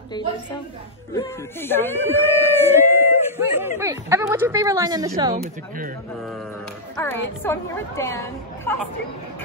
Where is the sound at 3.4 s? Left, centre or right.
Centre.